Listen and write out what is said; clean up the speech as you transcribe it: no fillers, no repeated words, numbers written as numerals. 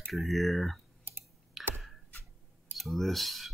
Here. So this